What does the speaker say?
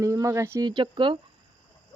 आणि मग अशी चक्क.